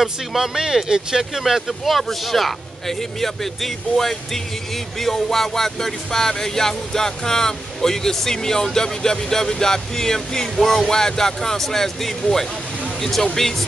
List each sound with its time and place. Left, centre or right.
0.0 s speech: centre
1.4 s music: centre